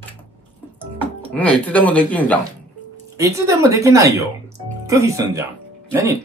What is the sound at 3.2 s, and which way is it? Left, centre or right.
Speech, centre.